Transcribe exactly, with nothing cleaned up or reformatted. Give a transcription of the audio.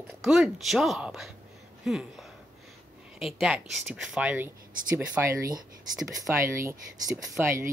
Good job. Hmm. Ain't that, you stupid fiery, stupid fiery, stupid fiery, stupid fiery.